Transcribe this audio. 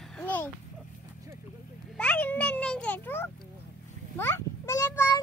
नहीं।